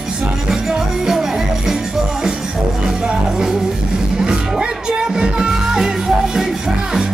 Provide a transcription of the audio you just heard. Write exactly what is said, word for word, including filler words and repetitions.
Son of a gun, gonna have big fun on the bayou. With jambalaya, crawfish pie.